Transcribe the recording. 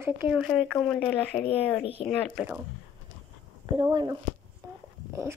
Sé que no se ve como el de la serie original, pero bueno.